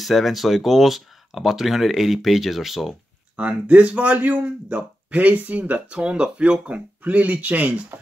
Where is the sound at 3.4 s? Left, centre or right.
Right.